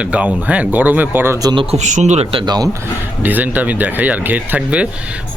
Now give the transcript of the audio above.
Gown, হ্যাঁ, গরমে পরার জন্য খুব সুন্দর একটা গাউন। ডিজাইনটা আমি দেখাই। আর ঘের থাকবে।